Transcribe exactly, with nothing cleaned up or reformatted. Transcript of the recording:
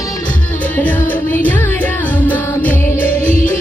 રમનારા માં મેલડી.